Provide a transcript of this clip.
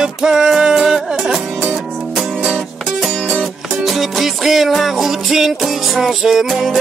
Pain. Je briserai la routine pour changer mon